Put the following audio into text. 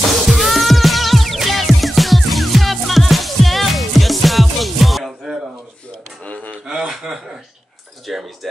It's Jeremy's dad.